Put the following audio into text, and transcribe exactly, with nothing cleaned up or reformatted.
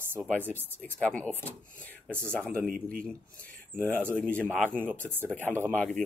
Wobei selbst Experten oft bei so Sachen daneben liegen. Ne? Also irgendwelche Marken, ob es jetzt eine bekanntere Marke wie